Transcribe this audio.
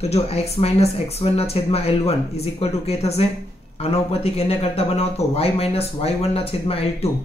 તો જો x minus x વનના છેદમાં L1 is equal to k થશે. આના ઉપરથી કેને કર્તા બનાવો તો Y minus Y વનના છેદમાં L2.